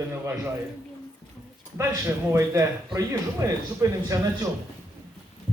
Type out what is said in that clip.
Не вважає. Далі мова йде про їжу, ми зупинимося на цьому.